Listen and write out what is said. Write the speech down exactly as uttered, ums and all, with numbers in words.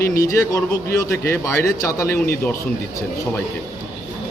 নিজে গর্ভগৃহ থেকে বাইরের চাতালে উনি দর্শন দিচ্ছেন সবাইকে।